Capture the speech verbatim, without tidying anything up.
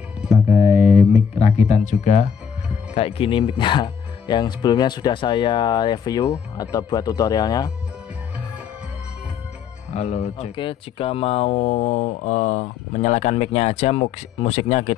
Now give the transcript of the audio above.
Pakai mic rakitan juga. Kayak gini micnya yang sebelumnya sudah saya review atau buat tutorialnya. Halo, cek. Oke, jika mau uh, menyalakan micnya aja, musiknya kita.